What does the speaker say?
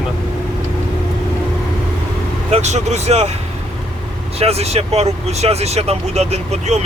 Так що, друзья, сейчас ще там буде один подъём.